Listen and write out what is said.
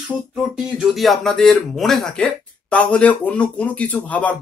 সূত্রটি যদি আপনাদের মনে থাকে তাহলে অন্য কোনো কিছু ভাবার।